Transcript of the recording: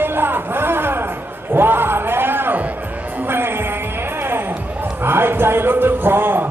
ล่ะฮะ ว่าแล้ว แหม หายใจลดต้นคอ